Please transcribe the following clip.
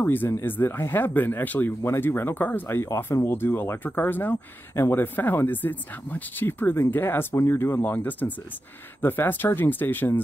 Reason is that I have been actually, when I do rental cars, I often will do electric cars now. And what I've found is it's not much cheaper than gas when you're doing long distances. The fast charging stations